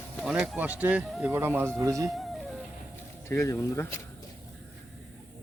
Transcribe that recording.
অনেক কষ্টে এ কটা মাছ ধরেছি, ঠিক আছে বন্ধুরা।